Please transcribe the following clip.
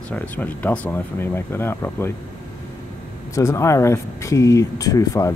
Sorry, there's too much dust on there for me to make that out properly. So it's an IRF P259.